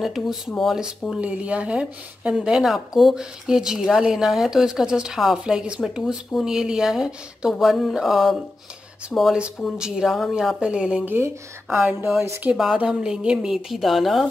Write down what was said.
2 small spoon ले लिया है। एंड then आपको ये जीरा लेना है, तो इसका just half, like इसमें 2 स्पून ये लिया है तो 1 स्मॉल स्पून जीरा हम यहाँ पे ले लेंगे। एंड इसके बाद हम लेंगे मेथी दाना।